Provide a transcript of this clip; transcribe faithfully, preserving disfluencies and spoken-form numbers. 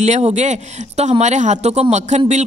हो गए तो हमारे हाथों को मक्खन बिल्कुल।